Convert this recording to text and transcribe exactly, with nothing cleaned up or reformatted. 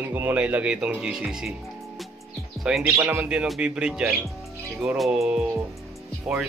Ko muna ilagay itong G C C. So hindi pa naman din magbe-breed yan. Siguro four.